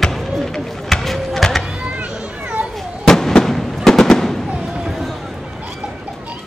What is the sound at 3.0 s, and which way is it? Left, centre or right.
Fireworks, centre.